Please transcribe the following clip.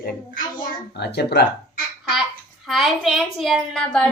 చెప్పురా. Hi friends, ఇవాళ నా.